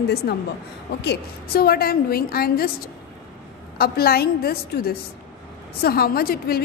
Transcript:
This number. Okay, so what I am doing, I am just applying this to this. So how much it will be?